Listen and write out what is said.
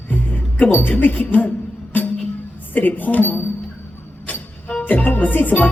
กระหม่อมฉันไม่คิดว่า เสด็จพ่อ จะต้องมาสิ้นสวรรค์